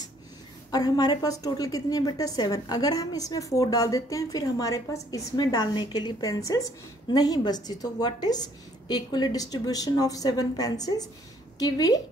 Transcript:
और हमारे पास टोटल कितनी है बेटा? 7। अगर हम इसमें 4 डाल देते हैं, फिर हमारे पास इसमें डालने के लिए पेंसिल्स नहीं बचती। तो what is equally distribution of 7 pencils? कि वी